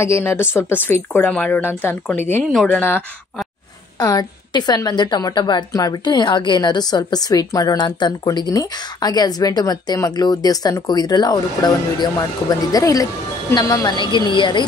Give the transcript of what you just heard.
ಹಾಗೆ ಏನಾದರೂ ಸ್ವಲ್ಪ ಸ್ವೀಟ್ ಕೂಡ ಮಾಡೋಣ ಅಂತ ಅಂದ್ಕೊಂಡಿದ್ದೀನಿ, ನೋಡೋಣ. ಟಿಫನ್ ಬಂದು ಟೊಮೊಟೊ ಬಾತ್ ಮಾಡಿಬಿಟ್ಟು ಹಾಗೆ ಏನಾದರೂ ಸ್ವಲ್ಪ ಸ್ವೀಟ್ ಮಾಡೋಣ ಅಂತ ಅಂದ್ಕೊಂಡಿದ್ದೀನಿ. ಹಾಗೆ ಹಸ್ಬೆಂಡು ಮತ್ತು ಮಗಳು ದೇವಸ್ಥಾನಕ್ಕೆ ಹೋಗಿದ್ರಲ್ಲ, ಅವರು ಕೂಡ ಒಂದು ವಿಡಿಯೋ ಮಾಡ್ಕೊ ಬಂದಿದ್ದಾರೆ. ಇಲ್ಲಿ ನಮ್ಮ ಮನೆಗೆ ನಿಯರ್.